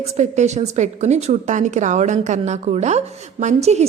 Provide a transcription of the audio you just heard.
Expectations పెట్టుకుని చూడటానికి రావడం కన్నా కూడా మంచి.